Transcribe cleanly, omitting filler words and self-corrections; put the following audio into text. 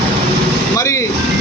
మరి.